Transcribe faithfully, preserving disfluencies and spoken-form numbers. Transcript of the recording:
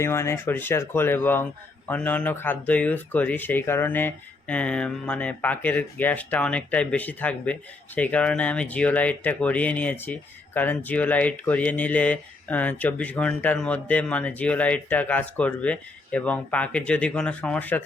পরিমাণে সরিষার খোল এবং অন্য অন্য খাদ্য ইউজ করি, সেই কারণে মানে পাকের গ্যাসটা অনেকটাই বেশি থাকবে। সেই কারণে আমি জিওলাইটটা করিয়ে নিয়েছি, কারণ জিওলাইট করিয়ে নিলে চব্বিশ ঘন্টার মধ্যে মানে জিওলাইটটা কাজ করবে এবং পাকের যদি কোনো সমস্যা।